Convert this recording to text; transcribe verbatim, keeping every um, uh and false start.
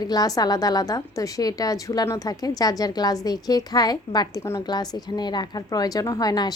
Glass আলাদা আলাদা, তো সেটা ঝুলানো থাকে, যার যার গ্লাস দেখে খায়, বাড়তি কোনো গ্লাস এখানে রাখার প্রয়োজনও হয় না।